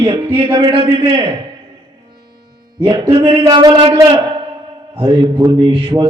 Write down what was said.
एकटी आहे का बेटा तिथे? एकटं जरी जावं लागलं, हय पुनिश्व.